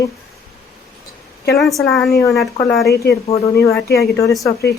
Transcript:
ಕೆಲವೊಂದು ಸಲ ನೀವು ನಡ್ಕೊಳ್ಳೋ ರೀತಿ ಇರ್ಬೋದು, ನೀವು ಅತಿಯಾಗಿ ತೋರಿಸುವ ಪ್ರೀತಿ.